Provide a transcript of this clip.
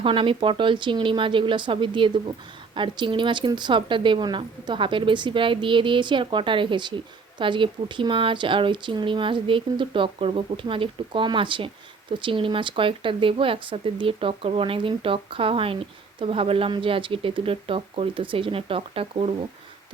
এখন আমি পটল, চিংড়ি মাছ এগুলো সবই দিয়ে দেবো। আর চিংড়ি মাছ কিন্তু সবটা দেবো না, তো হাফের বেশি প্রায় দিয়ে দিয়েছি আর কটা রেখেছি। তো আজকে পুঁটি মাছ আর ওই চিংড়ি মাছ দিয়ে কিন্তু টক করব। পুঁটি মাছ একটু কম আছে, তো চিংড়ি মাছ কয়েকটা দেবো, একসাথে দিয়ে টক করবো। অনেকদিন টক খাওয়া হয়নি, তো ভাবলাম যে আজকে তেঁতুলের টক করি, তো সেই জন্য টকটা করব। তো।